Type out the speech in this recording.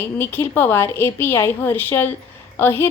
Nikhil Pawar, API Harshal Ahir.